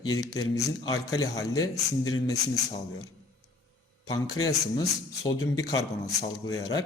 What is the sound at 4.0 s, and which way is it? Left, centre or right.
A man's voice, centre.